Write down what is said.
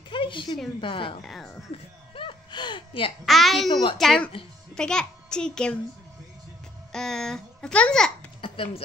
Notification bell. Yeah, thank you for watching. Don't forget to give a thumbs up. A thumbs up.